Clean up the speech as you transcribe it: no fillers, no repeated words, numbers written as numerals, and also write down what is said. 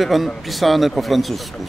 Wie pan, pisane po francusku.